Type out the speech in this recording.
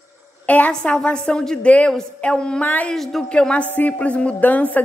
É a salvação de Deus, é o mais do que uma simples mudança.